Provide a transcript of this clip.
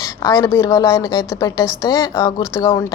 ఆయన బీరువాలో ఆయనకైతే పెట్టేస్తే గుర్తుగా ఉంటాయి.